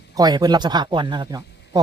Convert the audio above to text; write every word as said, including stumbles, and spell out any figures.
คอยให้เพิ่นรับสภาพก่อนนะครับพี่น้อง